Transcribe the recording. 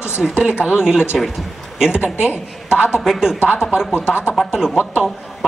చూసి లిటరల్లీ కళ్ళలో నీళ్ళు వచ్చేవి వీడికి. ఎందుకంటే తాత బెడ్, తాత పరుపు, తాత బట్టలు మొత్తం.